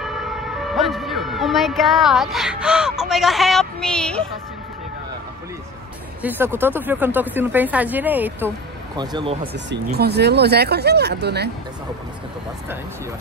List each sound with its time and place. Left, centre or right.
0.0 s vehicle: centre
6.2 s speech: centre
9.5 s speech: right